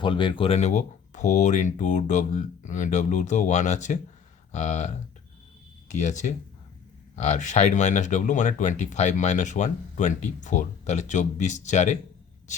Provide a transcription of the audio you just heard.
ফল বের করে নেব। 4 ইন্টু ডব্লু তো 1 আছে, আর কি আছে, আর 60 মাইনাস ডব্লু মানে 25 মাইনাস 1 24, তাহলে 24 4-এ।